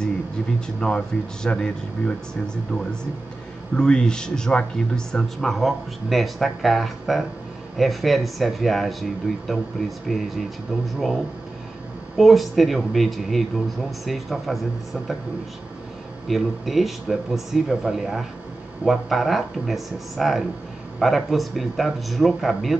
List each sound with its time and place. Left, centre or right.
0.7 s speech: centre
12.2 s speech: centre
16.3 s speech: centre